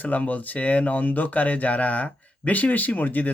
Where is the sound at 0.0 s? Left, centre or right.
Left.